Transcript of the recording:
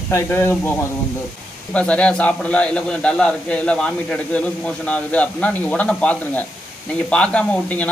ஆகிட்டே போகும். அது வந்து இப்போ சரியாக சாப்பிடல, இல்லை கொஞ்சம் டல்லாக இருக்குது, இல்லை வாமிட் எடுக்குது, லூஸ் மோஷன் ஆகுது அப்படின்னா நீங்கள் உடனே பார்த்துருங்க. நீங்கள் பார்க்காம விட்டீங்கன்னா.